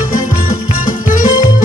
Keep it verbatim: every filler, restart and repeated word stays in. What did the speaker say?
(no speech)